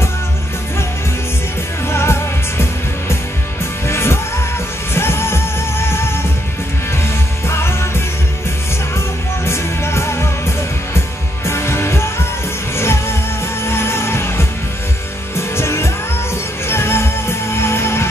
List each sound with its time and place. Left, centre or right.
1.9 s music: left
7.4 s music: left
8.9 s music: left